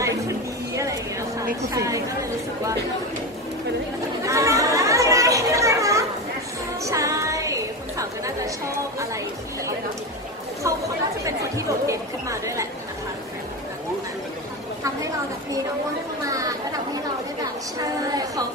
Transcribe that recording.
คนนี้อะไรอย่างเงี้ยค่ะใช่ก็เลยรู้สึกว่า ใช่ คุณสาวก็น่าจะชอบอะไรที่ เขาน่าจะเป็นคนที่โดดเด่นขึ้นมาด้วยแหละนะคะ ทำให้เราแบบมีน้องม่อนเข้ามาก็ทำให้เราได้แบบ ใช่เขา